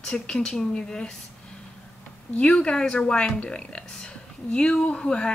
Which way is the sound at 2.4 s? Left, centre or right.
Centre.